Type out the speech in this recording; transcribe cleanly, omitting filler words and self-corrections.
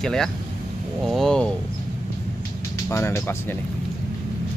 Ya. Wow. Mana lokasinya nih?